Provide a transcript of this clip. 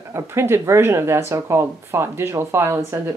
a printed version of that so-called digital file and send it